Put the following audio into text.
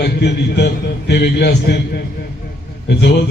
लागतील, इतर ते वेगळे असतील. जवळ.